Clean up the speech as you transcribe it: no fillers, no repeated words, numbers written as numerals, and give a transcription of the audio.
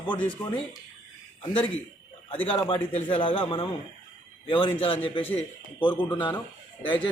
Support తీసుకొని అందరికీ అధికార పార్టీకి తెలిసేలాగా మనము వ్యవహరించాలని చెప్పేసి కోరుకుంటున్నాను. దయచేసి.